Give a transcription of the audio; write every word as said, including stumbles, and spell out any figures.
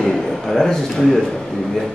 Pagar ese estudio de factibilidad.